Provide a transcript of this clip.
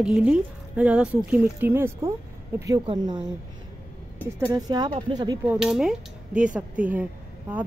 गीली न ज़्यादा सूखी मिट्टी में इसको उपयोग करना है। इस तरह से आप अपने सभी पौधों में दे सकते हैं। आप।